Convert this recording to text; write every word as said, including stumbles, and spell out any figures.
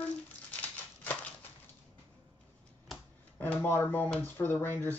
And a Modern Moments for the Rangers,